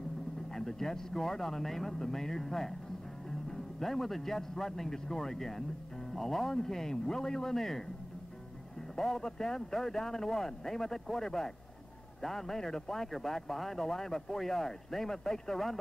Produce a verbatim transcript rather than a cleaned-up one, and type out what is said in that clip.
And the Jets scored on a Namath to Maynard pass. Then with the Jets threatening to score again, along came Willie Lanier. The ball at the ten, third down and one. Namath at quarterback. Don Maynard, a flanker, back behind the line by four yards. Namath fakes the run.